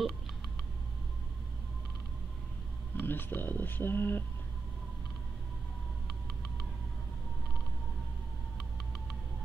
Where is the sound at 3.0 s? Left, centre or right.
Left.